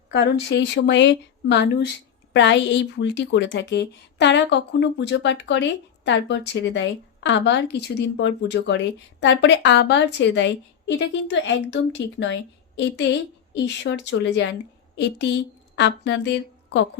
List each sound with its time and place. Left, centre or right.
0.1 s a woman's voice: left